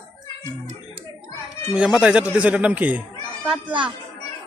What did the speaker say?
তুমি যে মাথায় যেটা দিছো এটার নাম কি? পাতলা।